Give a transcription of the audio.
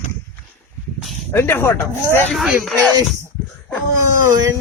എന്റെ photo, selfie please.